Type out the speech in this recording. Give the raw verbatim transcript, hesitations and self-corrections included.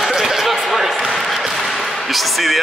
He looks worse. You should see the